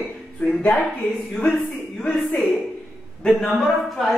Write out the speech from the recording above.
So in that case, you will say the number of trials.